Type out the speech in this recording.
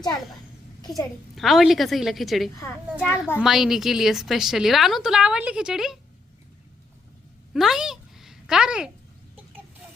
चार बार खिचड़ी. आवडली का सईला खिचडी? हा, चार बार. माईने केली आहे स्पेशली. रानू, तुला आवडली खिचडी? नाही का रे?